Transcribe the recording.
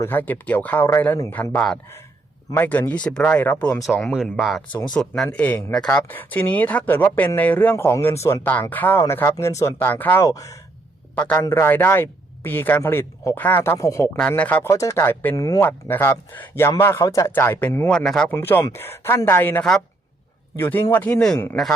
หรือค่าเก็บเกี่ยวข้าวไร่ละ 1,000 บาท ไม่เกิน 20 ไร่รับรวม 20,000 บาทสูงสุดนั่นเองนะครับ ทีนี้ถ้าเกิดว่าเป็นในเรื่องของเงินส่วนต่างข้าวนะครับ เงินส่วนต่างข้าว ประกันรายได้ปีการผลิต 65/66 นั้นนะครับเขาจะจ่ายเป็นงวดนะครับ ย้ำว่าเขาจะจ่ายเป็นงวดนะครับ คุณผู้ชมท่านใดนะครับ อยู่ที่งวดที่1นะครับ